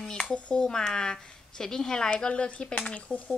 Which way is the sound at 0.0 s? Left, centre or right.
Centre.